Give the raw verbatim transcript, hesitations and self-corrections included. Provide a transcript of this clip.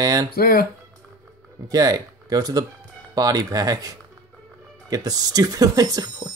Man. See ya. Okay, go to the body bag. Get the stupid laser point.